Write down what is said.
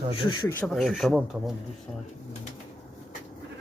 Şu şu işte bak şu şu. Evet, tamam, dur sakin.